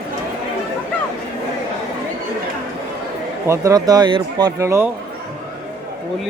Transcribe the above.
భద్రతా ఏర్పాట్లలో.